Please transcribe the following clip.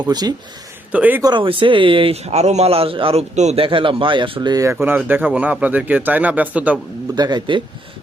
খুশি। তো এই করা হয়েছে। এই আরো মাল আরো তো দেখাইলাম ভাই, আসলে এখন আর দেখাবো না আপনাদেরকে, চাই না ব্যস্ততা দেখাইতে।